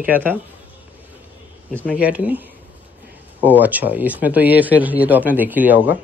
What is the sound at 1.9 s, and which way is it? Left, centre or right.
A man's voice, centre.